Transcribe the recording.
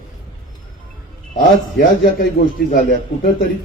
आज ह्या ज्या काही गोष्टी झाल्या, कुठंतरी.